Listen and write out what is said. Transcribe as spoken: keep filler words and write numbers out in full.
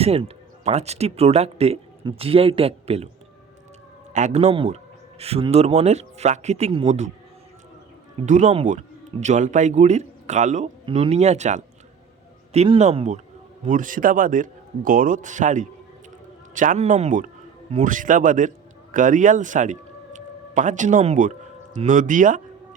Recent পাঁচটি প্রোডাক্টে GI tag পেল। এক নম্বর, সুন্দরবনের প্রাকৃতিক মধু। দু নম্বর, জলপাইগুড়ির কালো নুনিয়া চাল। তিন নম্বর, মুর্শিদাবাদের গরদ শাড়ি। চার নম্বর, মুর্শিদাবাদের কারিয়াল শাড়ি। পাঁচ নম্বর, নদিয়া।